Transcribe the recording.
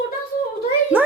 Oradan sonra odaya.